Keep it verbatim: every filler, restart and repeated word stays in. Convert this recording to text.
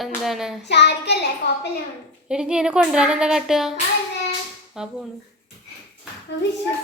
എന്താണ്? ഷാരിക്കല്ലേ, കോപ്പല്ലേ. എടി, നീ എന്നെ കൊണ്ടുവരാൻ എന്താ കാട്ടുക? ആ പോണു.